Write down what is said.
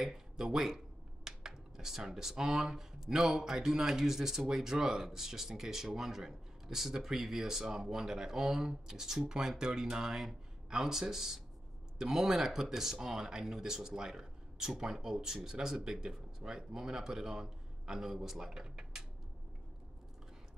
The weight. Let's turn this on. No, I do not use this to weigh drugs, just in case you're wondering. This is the previous one that I own. It's 2.39 ounces. The moment I put this on, I knew this was lighter, 2.02. So that's a big difference, right? The moment I put it on, I knew it was lighter.